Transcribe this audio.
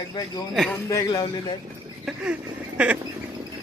Bag घेऊन दोन bag लावलेले आहेत.